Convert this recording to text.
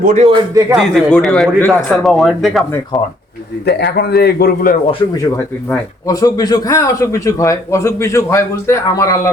Body weight দেখে জি, body weight দেখে, body structure বা ওয়েট দেখে আপনি খাওয়ান। তো এখন যে গরুগুলোর অসুখ বিসুখ হয় তুই ভাই? অসুখ বিসুখ, হ্যাঁ অসুখ বিসুখ হয়। অসুখ বিসুখ হয় বলতে আমার আল্লাহ।